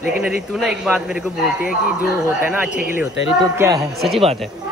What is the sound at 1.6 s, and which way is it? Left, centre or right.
Speech, left.